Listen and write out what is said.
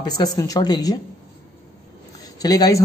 आप इसका स्क्रीनशॉट ले लीजिए। चलिए गाइस।